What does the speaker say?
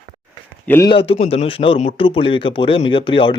எல்லாத்துக்கும் தனுஷ்னா ஒரு முற்றுப்புள்ளி வைக்க போகிற மிகப்பெரிய ஆடியோ.